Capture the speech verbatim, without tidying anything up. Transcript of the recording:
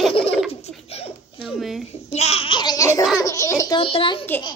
No me. Y esta, esta otra que.